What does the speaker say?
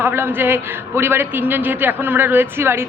ভাবলাম যে পরিবারের তিনজন যেহেতু এখন আমরা রয়েছি বাড়িতে।